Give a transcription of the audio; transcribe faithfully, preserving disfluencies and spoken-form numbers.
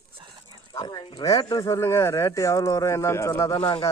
Rate சொல்லுங்க. Rate எவ்வளோ வரும் என்னன்னு சொன்னால் தான் நாங்கள்.